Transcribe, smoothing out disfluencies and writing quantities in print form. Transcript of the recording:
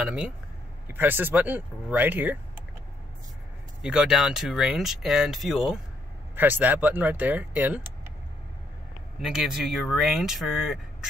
You press this button right here. You go down to range and fuel. Press that button right there, in. And it gives you your range for